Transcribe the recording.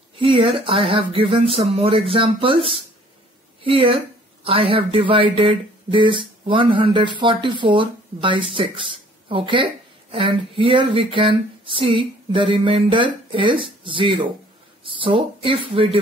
Here I have given some more examples. Here I have divided this 144 by 6. Okay, and here we can see the remainder is 0. So if we